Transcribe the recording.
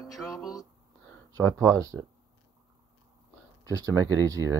So I paused it just to make it easier to